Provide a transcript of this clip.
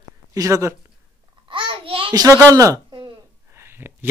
Işla kar. Işla kar na.